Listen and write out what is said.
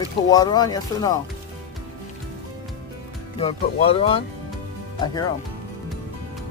Put water on, yes or no? You want to put water on? I hear them.